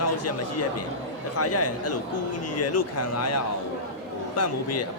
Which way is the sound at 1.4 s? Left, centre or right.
Left.